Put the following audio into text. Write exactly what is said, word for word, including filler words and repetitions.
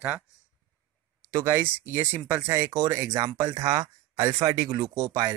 था। तो गाइस ये सिंपल सा एक और एग्जांपल था अल्फा डी ग्लूकोपायरानोज।